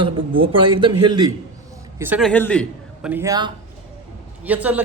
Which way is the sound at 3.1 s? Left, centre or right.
Centre.